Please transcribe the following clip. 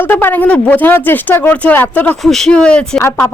বলতে পারে কিন্তু বোঝানোর চেষ্টা করছে, ও এতটা খুশি হয়েছে। আর পাপা।